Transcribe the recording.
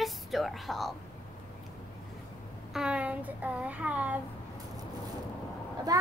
Store haul. And I have about